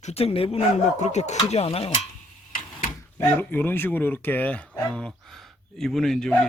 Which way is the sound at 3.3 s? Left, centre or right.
Left.